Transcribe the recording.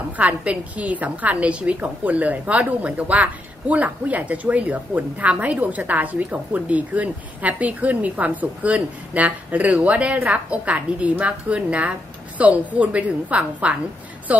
ำคัญเป็น key สำคัญในชีวิตของคุณเลย เพราะดูเหมือนกับว่าผู้หลักผู้ใหญ่จะช่วยเหลือคุณทำให้ดวงชะตาชีวิตของคุณดีขึ้น happy ขึ้นมีความสุขขึ้นนะหรือว่าได้รับโอกาสดีๆ มากขึ้นนะส่งคุณไปถึงฝั่งฝัน